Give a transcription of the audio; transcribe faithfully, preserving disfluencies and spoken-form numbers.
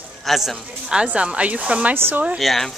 Azam. Azam. Are you from Mysore? Yeah, I'm